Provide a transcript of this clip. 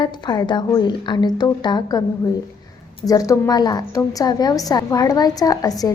फायदा होईल आणि तोटा कमी होईल. जर तुम्हाला तुमचा व्यवसाय वाढवायचा असेल.